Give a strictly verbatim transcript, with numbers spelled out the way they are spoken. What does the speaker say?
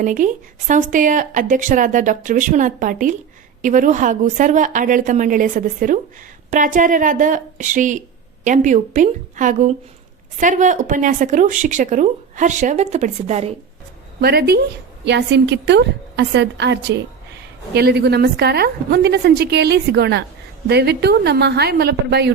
ಸಂಸ್ಥೆಯ ಅಧ್ಯಕ್ಷರಾದ ಡಾಕ್ಟರ್ ವಿಶ್ವನಾಥ್ ಪಾಟೀಲ್ ಇವರು ಹಾಗೂ ಸರ್ವ ಆಡಳಿತ ಮಂಡಳಿಯ ಸದಸ್ಯರು, ಪ್ರಾಚಾರ್ಯರಾದ ಶ್ರೀ ಎಂಪಿ ಉಪ್ಪಿನ್ ಹಾಗೂ ಸರ್ವ ಉಪನ್ಯಾಸಕರು, ಶಿಕ್ಷಕರು ಹರ್ಷ ವ್ಯಕ್ತಪಡಿಸಿದ್ದಾರೆ. ವರದಿ ಯಾಸಿನ್ ಕಿತ್ತೂರ್, ಅಸದ್ ಆರ್ಜೆ. ಎಲ್ಲರಿಗೂ ನಮಸ್ಕಾರ. ಮುಂದಿನ ಸಂಚಿಕೆಯಲ್ಲಿ ಸಿಗೋಣ. ದಯವಿಟ್ಟು ನಮ್ಮ ಹಾಯ್ ಮಲಪ್ರಭಾ.